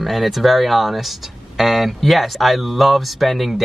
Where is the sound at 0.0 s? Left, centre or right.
Centre.